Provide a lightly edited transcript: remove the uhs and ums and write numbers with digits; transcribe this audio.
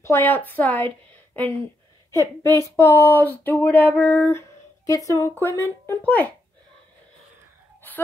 Play outside and hit baseballs, do whatever, get some equipment, and play.